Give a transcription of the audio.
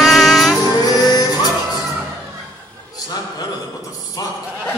Slap better than what the fuck?